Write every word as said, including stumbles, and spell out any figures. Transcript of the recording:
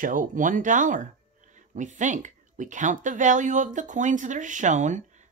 Show one dollar. We think. We count the value of the coins that are shown.